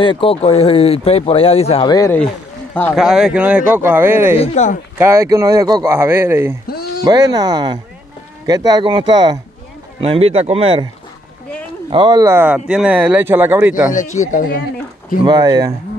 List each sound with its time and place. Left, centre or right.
0.0 s speech: left
2.9 s speech: centre
4.4 s speech: left
4.9 s speech: centre
6.7 s a sound: left
7.1 s speech: centre
11.9 s speech: centre
13.9 s speech: left
15.2 s speech: centre